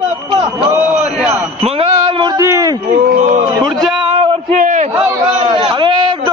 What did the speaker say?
मंगल मूर्ती पुढच्या वर्षी. अरे.